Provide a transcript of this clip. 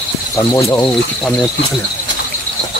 Pan molo equipamento, né?